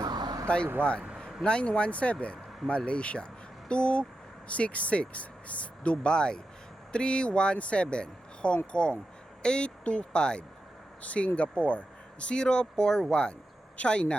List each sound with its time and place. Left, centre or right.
0.4 s speech: left
11.0 s speech: left